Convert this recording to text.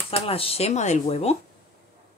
Usar la yema del huevo.